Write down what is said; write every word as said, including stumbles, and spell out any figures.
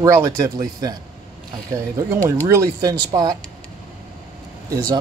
Relatively thin. Okay, the only really thin spot is up.